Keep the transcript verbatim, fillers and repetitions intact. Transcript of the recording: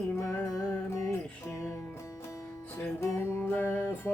Bilmemişim. Sevdim vefa.